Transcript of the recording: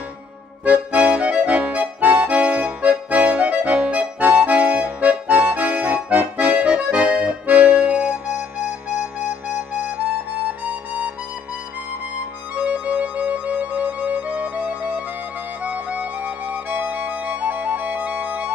(no speech)